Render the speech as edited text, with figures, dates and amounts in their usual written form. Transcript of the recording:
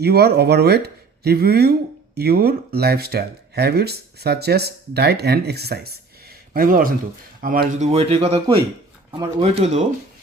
You are overweight, review your lifestyle habits such as diet and exercise. মানে বুঝতে পারছেন তো? আমার যদি ওয়েটের কথা কই, আমার ওয়েট হলো